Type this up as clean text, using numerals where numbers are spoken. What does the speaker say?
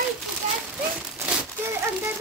अंदर।